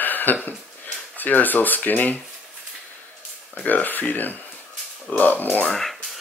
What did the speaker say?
See how he's so skinny? I gotta feed him a lot more.